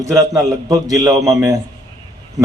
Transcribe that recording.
ગુજરાતના લગભગ જિલ્લાઓમાં મેં.